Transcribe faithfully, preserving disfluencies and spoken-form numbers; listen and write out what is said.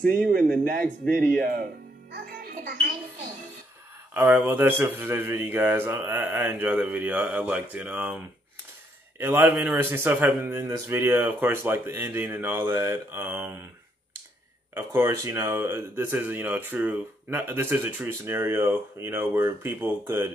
See you in the next video. Welcome to Behind the Scenes. All right, well, that's it for today's video, guys. I, I, I enjoyed that video. I, I liked it. Um, a lot of interesting stuff happened in this video, of course, like the ending and all that. Um, of course, you know, this is, you know, true. Not this is a true scenario, you know, where people could